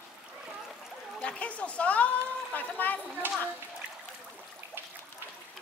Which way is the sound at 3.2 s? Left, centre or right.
Right.